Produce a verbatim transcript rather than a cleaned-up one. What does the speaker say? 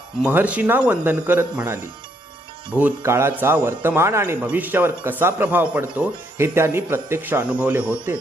महर्षींना वंदन करत म्हणाली. भूतकाळाचा वर्तमान आणि भविष्यावर कसा प्रभाव पडतो हे त्यांनी प्रत्यक्ष अनुभवले होते.